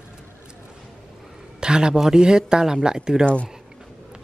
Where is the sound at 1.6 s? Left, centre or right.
Right.